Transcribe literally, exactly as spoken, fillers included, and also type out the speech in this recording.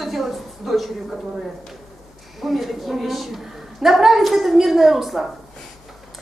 Что делать с дочерью, которая в уме такие вещи? Направить это в мирное русло.